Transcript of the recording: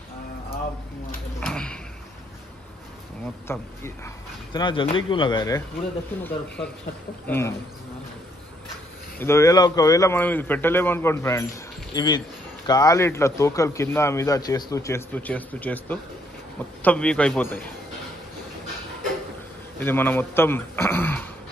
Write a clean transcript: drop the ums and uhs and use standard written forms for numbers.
మొత్తం ఇతనా జల్దీ క్యూ లగాయ్ రే? पूरे देखिए ना उधर सब छत पर। ఇది ఒకవేళ మనం ఇది పెట్టలేమనుకోండి ఫ్రెండ్స్, ఇవి కాలు ఇట్లా తోకలు కింద మీద చేస్తూ చేస్తూ చేస్తూ చేస్తూ మొత్తం వీక్ అయిపోతాయి. ఇది మనం మొత్తం.